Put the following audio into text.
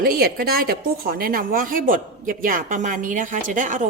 ละเอียดก็ได้แต่ผู้ขอแนะนำว่าให้บดหยาบๆประมาณนี้นะคะ จะได้อารมณ์